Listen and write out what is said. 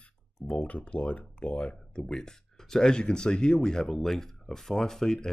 multiplied by the width. So as you can see here, we have a length of 5 feet.